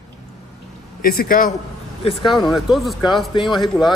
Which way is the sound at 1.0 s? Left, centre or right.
Left.